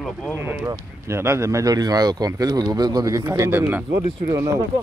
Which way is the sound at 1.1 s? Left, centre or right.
Right.